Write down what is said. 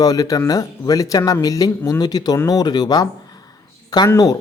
ലിറ്ററിന്. വെളിച്ചെണ്ണ മില്ലിംഗ് 390 രൂപ. കണ്ണൂർ.